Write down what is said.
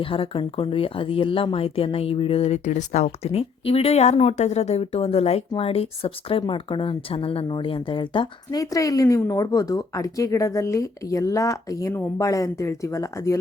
ಪರಿಹಾರ ಕಂಡ್ಕೊಂಡ್ವಿ, ಅದು ಎಲ್ಲ ಮಾಹಿತಿಯನ್ನು ಈ ವಿಡಿಯೋದಲ್ಲಿ ತಿಳಿಸ್ತಾ ಹೋಗ್ತೀನಿ. ಈ ವಿಡಿಯೋ ಯಾರು ನೋಡ್ತಾ ಇದ್ರೆ ದಯವಿಟ್ಟು ಒಂದು ಲೈಕ್ ಮಾಡಿ, ಸಬ್ಸ್ಕ್ರೈಬ್ ಮಾಡ್ಕೊಂಡು ನನ್ನ ಚಾನಲ್ನ ನೋಡಿ ಅಂತ ಹೇಳ್ತಾ, ಸ್ನೇಹಿತರೆ, ಇಲ್ಲಿ ನೀವು ನೋಡ್ಬೋದು ಅಡಿಕೆ ಗಿಡದಲ್ಲಿ ಎಲ್ಲ ಏನು ಒಂಬಾಳೆ ಅಂತ ಹೇಳ್ತೀವಲ್ಲ, ಅದೆಲ್ಲ.